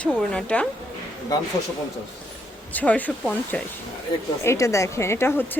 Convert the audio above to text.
ওড়নাটা। দাম 650। 650। একটা আছে। এটা দেখেন, এটা হচ্ছে।